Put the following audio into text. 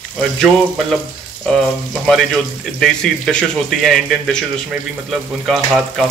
जो मतलब हमारे जो देसी डिशेस होती हैं, इंडियन डिशेस, उसमें भी मतलब उनका हाथ।